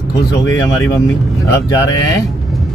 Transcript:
खुश हो गई हमारी मम्मी। अब जा रहे हैं।